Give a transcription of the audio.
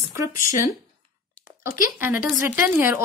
Inscription. Okay, and it is written here.